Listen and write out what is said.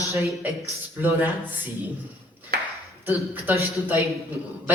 Naszej eksploracji. To ktoś tutaj.